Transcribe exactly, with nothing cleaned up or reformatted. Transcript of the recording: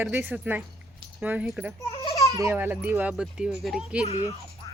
दिसत नाही. मग इकडं देवाला दिवा बत्ती वगैरे केली.